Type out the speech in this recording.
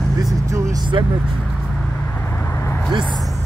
This is Jewish cemetery. This.